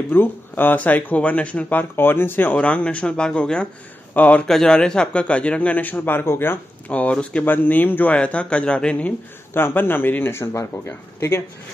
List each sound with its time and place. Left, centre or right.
0.1 s a man's voice: left
1.7 s speech: left
2.5 s a man's voice: left
4.1 s a man's voice: left
4.5 s a man's voice: centre; by 6.6 s left
6.9 s a man's voice: left
7.4 s speech: left
8.1 s a man's voice: left
9.5 s speech: left
10.3 s speech: left